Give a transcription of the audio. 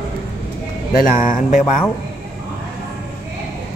Đây là anh Beo Báo.